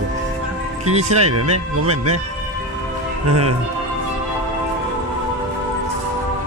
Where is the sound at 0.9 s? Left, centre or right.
Right.